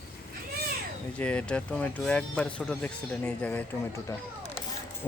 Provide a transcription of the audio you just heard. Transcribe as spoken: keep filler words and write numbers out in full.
এই যে এটা টমেটো একবার ছোট দেখছিলেন এই জায়গায় টমেটোটা।